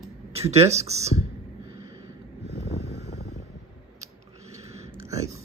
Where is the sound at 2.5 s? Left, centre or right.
Left.